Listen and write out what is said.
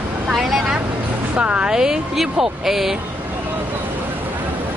สายอะไรนะ สาย 26A.